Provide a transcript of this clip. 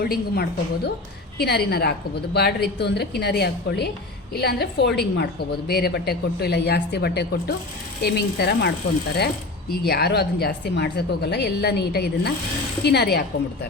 Folding ಮಾಡ್ಕೋಬೋದು, ಕಿನಾರಿನಾರ ಹಾಕ್ಕೋಬೋದು. Border ಇತ್ತು ಅಂದರೆ ಕಿನಾರಿ ಹಾಕ್ಕೊಳ್ಳಿ, ಇಲ್ಲಾಂದರೆ ಫೋಲ್ಡಿಂಗ್ ಮಾಡ್ಕೋಬೋದು. ಬೇರೆ ಬಟ್ಟೆ ಕೊಟ್ಟು ಇಲ್ಲ ಜಾಸ್ತಿ ಬಟ್ಟೆ ಕೊಟ್ಟು ಎಮ್ಮಿಂಗ್ ಥರ ಮಾಡ್ಕೊತಾರೆ. ಈಗ ಯಾರೂ ಅದನ್ನು ಜಾಸ್ತಿ ಮಾಡ್ಸೋಕೆ ಹೋಗಲ್ಲ, ಎಲ್ಲ ನೀಟಾಗಿ ಇದನ್ನು ಕಿನಾರಿ ಹಾಕ್ಕೊಂಬಿಡ್ತಾರೆ.